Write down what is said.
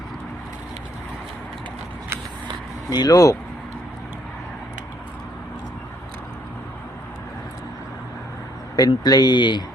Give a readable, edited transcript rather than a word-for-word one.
มีลูก เป็นปลี